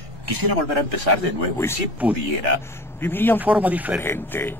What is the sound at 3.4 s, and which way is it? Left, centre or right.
Speech, right.